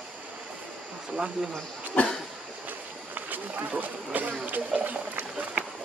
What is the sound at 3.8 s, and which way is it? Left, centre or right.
Speech, right.